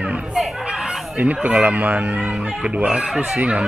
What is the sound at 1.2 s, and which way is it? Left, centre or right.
Speech, right.